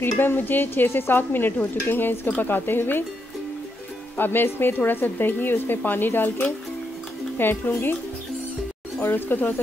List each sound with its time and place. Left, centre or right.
0.0 s speech: left
4.2 s speech: left
9.0 s speech: left